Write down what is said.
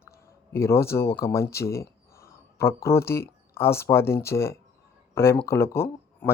ఈరోజు ఒక మంచి ప్రకృతి ఆస్వాదించే ప్రేమికులకు.